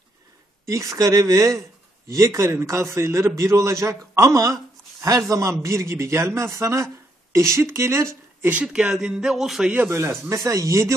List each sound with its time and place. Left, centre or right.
0.7 s a man's voice: right
8.6 s speech: centre
9.8 s a man's voice: right